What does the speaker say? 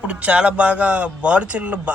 ఇప్పుడు చాలా బాగా బాడిచెల్లు.